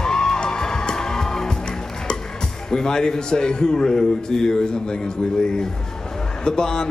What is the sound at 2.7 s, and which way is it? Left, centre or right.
A man's voice, centre.